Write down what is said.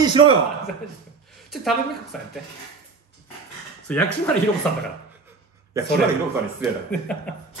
にしろよ。ちょっと多部未華子さんやって。それ薬師丸ひろ子さんだから。薬師丸ひろ子さんに失礼だ。